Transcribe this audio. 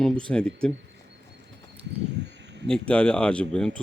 Bunu bu sene diktim. Nektari ağacı benim.